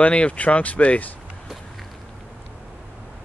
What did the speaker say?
Plenty of trunk space.